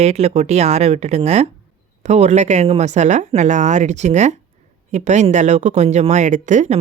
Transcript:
பிளேட்டில் கொட்டி ஆற விட்டுடுங்க. இப்போ உருளைக்கிழங்கு மசாலா நல்லா ஆறிடுச்சுங்க. இப்போ இந்த அளவுக்கு கொஞ்சமாக எடுத்து நம்ம